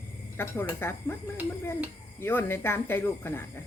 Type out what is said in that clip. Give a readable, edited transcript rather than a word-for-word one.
กับโทรศัพท์มัดมือมัดเว้นอีอ้นในตามใจลูกขนาดนะ